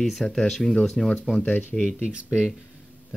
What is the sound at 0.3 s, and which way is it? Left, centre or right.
Speech, centre.